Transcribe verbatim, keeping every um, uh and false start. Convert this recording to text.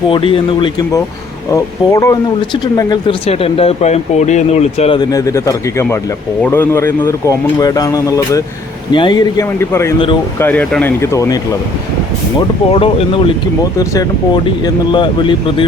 പോടി എന്ന് വിളിക്കുമ്പോൾ ഏഹ്, പോടോ എന്ന് വിളിച്ചിട്ടുണ്ടെങ്കിൽ തീർച്ചയായിട്ടും എന്റെ അഭിപ്രായം പോടി എന്ന് വിളിച്ചാൽ അതിനെതിരെ തർക്കിക്കാൻ പാടില്ല. പോടോ എന്ന് പറയുന്നത് ഒരു കോമൺ വേർഡാണ് എന്നുള്ളത് ന്യായീകരിക്കാൻ വേണ്ടി പറയുന്നൊരു കാര്യമായിട്ടാണ് എനിക്ക് തോന്നിയിട്ടുള്ളത്. ഇങ്ങോട്ട് പോടോ എന്ന് വിളിക്കുമ്പോൾ തീർച്ചയായിട്ടും പോടി എന്നുള്ള വിളി പ്രതീക്ഷ.